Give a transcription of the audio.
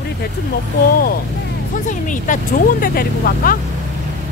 우리 대충 먹고 선생님이 이따 좋은 데 데리고 갈까?